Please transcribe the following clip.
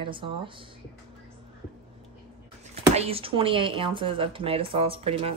Tomato sauce. I use 28 ounces of tomato sauce pretty much.